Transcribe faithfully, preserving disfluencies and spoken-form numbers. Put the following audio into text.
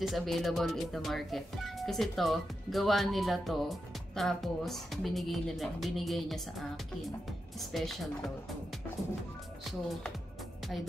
Is available in the market. Kasi to, gawa nila to, tapos binigay nila, binigay niya sa akin. Special daw to. So, I